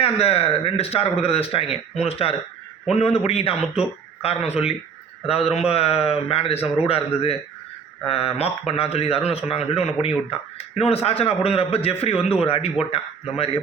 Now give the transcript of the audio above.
அந்த 2 ஸ்டார் கொடுக்குறத வச்சிட்டாங்க, 3 ஸ்டார். ஒன்று வந்து பிடிங்கிட்டான் முத்து, காரணம் சொல்லி, அதாவது ரொம்ப மேனரிசம் ரூடாக இருந்தது, மார்க் பண்ணான்னு சொல்லி அருணை சொன்னாங்கன்னு சொல்லி ஒன்று பிடுங்கி விட்டான். இன்னொன்று சாச்சனா பிடுங்குறப்ப ஜெஃப்ரி வந்து ஒரு அடி போட்டான் இந்த மாதிரி.